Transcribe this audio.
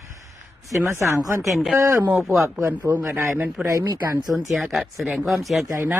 สิมาสร้างคอนเทนต์เด้อ หมู่พวกเพื่อนฝูงก็ได้ แม่นผู้ใดมีการสูญเสียก็แสดงความเสียใจน